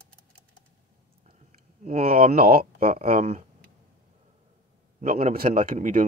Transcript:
Well, I'm not, but I'm not going to pretend I couldn't be doing